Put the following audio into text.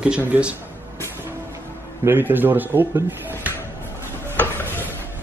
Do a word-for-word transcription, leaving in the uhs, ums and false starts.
Kitchen, I guess. Maybe this door is open.